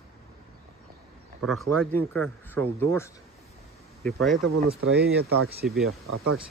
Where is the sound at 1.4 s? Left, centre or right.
Centre.